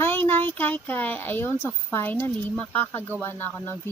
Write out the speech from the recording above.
Hi, Nay Kai Kai! Ayun, so finally, makakagawa na ako ng